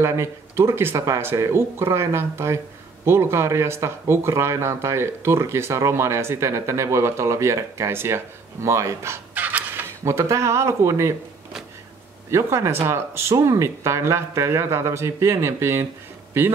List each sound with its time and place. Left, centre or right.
0.0 s speech: right
9.3 s fowl: right
9.6 s speech: right
12.3 s speech: right